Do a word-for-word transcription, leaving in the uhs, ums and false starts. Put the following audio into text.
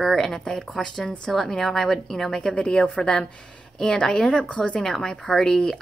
And if they had questions to let me know, and I would, you know, make a video for them. And I ended up closing out my party.